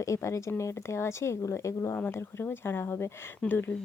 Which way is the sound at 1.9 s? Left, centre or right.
Left.